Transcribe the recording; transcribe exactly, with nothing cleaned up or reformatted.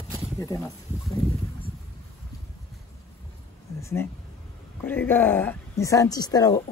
出てます。ここに出てます。そうですね。これがに、さんにちしたら。